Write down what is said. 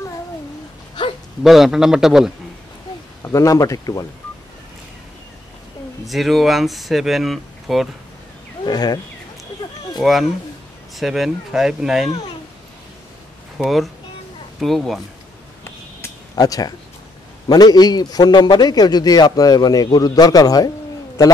বলেন, আপনার নাম্বারটা বলেন। আপনার নাম্বারটা একটু বলেন। 0174 হ্যাঁ। 1759421। আচ্ছা, মানে এই ফোন নাম্বারে কেউ যদি আপনার মানে গরুর দরকার হয় তাহলে।